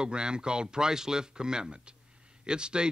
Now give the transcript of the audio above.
Program called Price Lift Commitment. It states